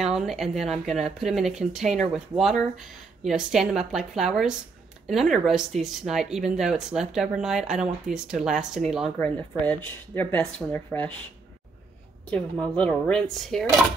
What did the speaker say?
And then I'm going to put them in a container with water, stand them up like flowers. And I'm going to roast these tonight, even though it's left overnight. I don't want these to last any longer in the fridge. They're best when they're fresh. Give them a little rinse here.